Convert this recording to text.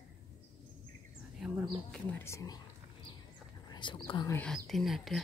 Ada yang bermukim di sini. Suka ngeliatin ada.